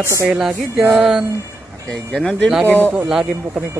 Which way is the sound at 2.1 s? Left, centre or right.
Centre.